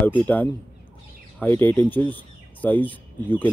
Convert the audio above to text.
Coyote tan, height 8 inches, size UK.